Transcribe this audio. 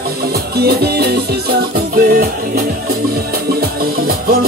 Qui est bien sisa coupé.